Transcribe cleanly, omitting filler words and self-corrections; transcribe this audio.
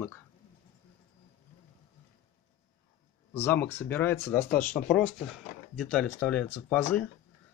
Замок собирается достаточно просто. Детали вставляются в пазы.